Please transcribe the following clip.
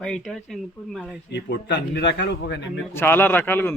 బయట Singapore, Malaysia. ఈ పొట్టు అన్ని రకాల ఉపయోగం. చాలా రకాలుగా ఉంది.